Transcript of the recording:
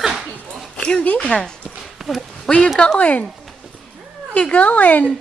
Come here. Where you going? Where you going?